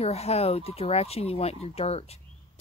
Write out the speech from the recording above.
Your hoe the direction you want your dirt.